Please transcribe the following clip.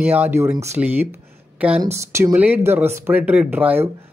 During sleep can stimulate the respiratory drive.